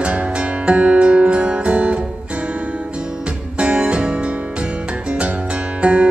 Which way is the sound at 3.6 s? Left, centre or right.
Right.